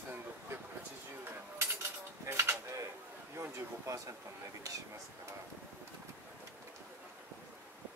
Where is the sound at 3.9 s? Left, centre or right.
Right.